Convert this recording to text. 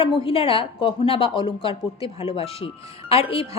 মহিলারা গহনা বা অলংকার পরতে ভালোবাসি, আর এই।